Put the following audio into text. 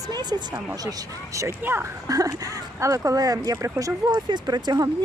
Місяця, може, щодня. Але коли я приходжу в офіс протягом дня,